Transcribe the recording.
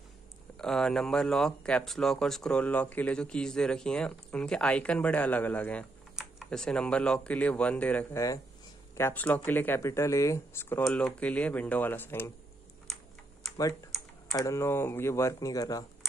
Number lock, caps lock और scroll lock के लिए जो कीज़ दे रखी हैं उनके आइकन बड़े अलग अलग हैं। जैसे नंबर लॉक के लिए 1 दे रखा है, कैप्स लॉक के लिए capital A, scroll lock के लिए विंडो वाला sign. But I don't know, ये वर्क नहीं कर रहा।